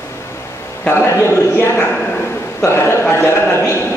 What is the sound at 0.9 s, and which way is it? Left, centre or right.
A man's voice, left.